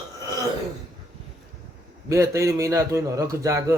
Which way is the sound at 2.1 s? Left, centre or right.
Centre.